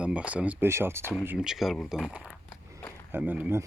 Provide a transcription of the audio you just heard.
Baksanız 5-6 ton üzüm çıkar buradan. Hemen hemen.